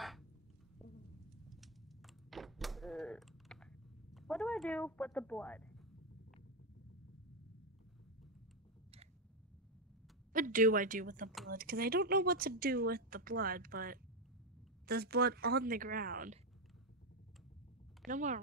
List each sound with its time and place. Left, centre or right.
1.5 s thunk: centre
4.1 s speech: centre
10.3 s speech: right
18.0 s speech: right